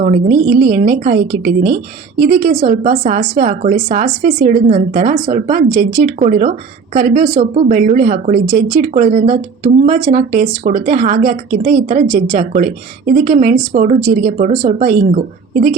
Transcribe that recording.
ತೊಗೊಂಡಿದ್ದೀನಿ. ಇಲ್ಲಿ ಎಣ್ಣೆ ಕಾಯಕ್ಕಿಟ್ಟಿದ್ದೀನಿ. ಇದಕ್ಕೆ ಸ್ವಲ್ಪ ಸಾಸಿವೆ ಹಾಕ್ಕೊಳ್ಳಿ. ಸಾಸಿವೆ ಸಿಡಿದ ನಂತರ ಸ್ವಲ್ಪ ಜಜ್ಜಿಟ್ಕೊಂಡಿರೋ ಕರಿಬೇವು ಸೊಪ್ಪು, ಬೆಳ್ಳುಳ್ಳಿ ಹಾಕ್ಕೊಳ್ಳಿ. ಜಜ್ಜಿಟ್ಕೊಳ್ಳೋದ್ರಿಂದ ತುಂಬ ಚೆನ್ನಾಗಿ ಟೇಸ್ಟ್ ಕೊಡುತ್ತೆ. ಹಾಗೆ ಹಾಕೋಕ್ಕಿಂತ ಈ ಥರ ಜಜ್ಜಿ ಹಾಕ್ಕೊಳ್ಳಿ. ಇದಕ್ಕೆ ಮೆಣಸು ಪೌಡ್ರು, ಜೀರಿಗೆ ಪೌಡ್ರು, ಸ್ವಲ್ಪ ಇಂಗು. ಇದಕ್ಕೆ.